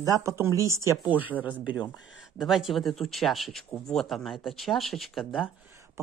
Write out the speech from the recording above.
Да, потом листья позже разберем. Давайте вот эту чашечку. Вот она, эта чашечка, да.